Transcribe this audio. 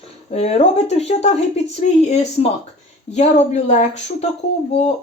Робите все так і під свій смак. Я роблю легшу таку, бо.